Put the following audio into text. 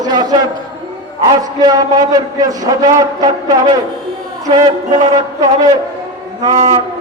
আছেন। আজকে আমাদেরকে সজাগ থাকতে হবে, চোখ খোলা রাখতে হবে, নাক।